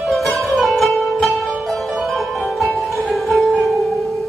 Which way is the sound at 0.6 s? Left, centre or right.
Centre.